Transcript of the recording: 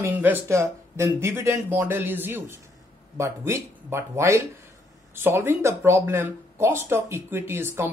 Investor, then dividend model is used. But while solving the problem, cost of equity is